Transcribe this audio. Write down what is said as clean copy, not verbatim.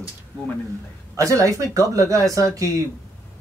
वो मैंने लाइफ। अच्छा, लाइफ में कब लगा ऐसा कि